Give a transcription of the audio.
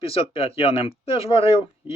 55 я ним теж варив.